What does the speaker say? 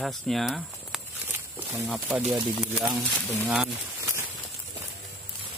Khasnya, mengapa dia dibilang dengan